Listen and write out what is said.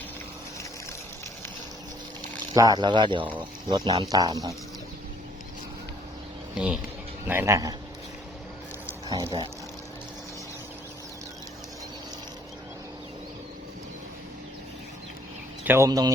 ราดแล้วก็เดี๋ยวรดน้ำตามครับ นี่ไหนหน้า ให้ด้วย จะอมตรงนี้